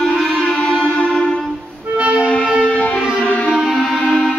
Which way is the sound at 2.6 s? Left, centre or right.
Left.